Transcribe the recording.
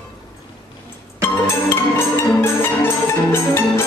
(no speech)